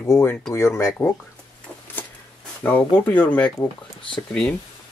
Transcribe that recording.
Go into your MacBook. Now go to your MacBook screen.